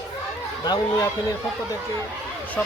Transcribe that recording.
দাগনভূঞা ফেনীর পক্ষ থেকে।